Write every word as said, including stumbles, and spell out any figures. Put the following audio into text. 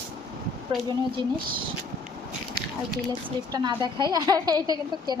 প্রয়োজনীয় জিনিস। আর বিলের স্লিপটা না দেখাই। আর এটা কিন্তু কেনা।